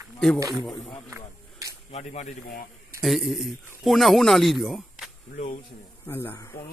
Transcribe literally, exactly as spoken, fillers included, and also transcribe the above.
အေးပေါ့အေးပေါ့အေးပေါ့ ဒီမှာဒီမှာဒီပုံက အေးအေးအေးဟိုနာဟိုနာလေးတွေရော မလို့ဘူးရှင် ဟုတ်လား။